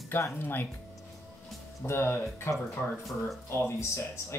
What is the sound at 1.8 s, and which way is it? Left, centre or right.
Speech, left.